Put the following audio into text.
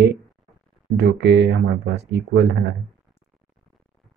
जो कि हमारे पास इक्वल है।